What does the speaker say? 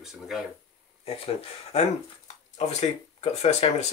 Us in the game. Excellent. Obviously, got the first game of the